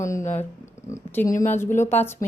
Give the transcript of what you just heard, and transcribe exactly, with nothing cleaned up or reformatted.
চিংড়ি মাছগুলো পাঁচ মিনিট।